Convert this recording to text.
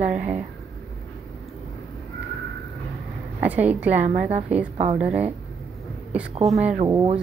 है। अच्छा, ये ग्लैमर का फेस पाउडर है, इसको मैं रोज़।